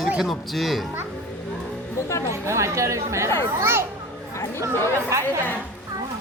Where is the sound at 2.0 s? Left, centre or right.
Left.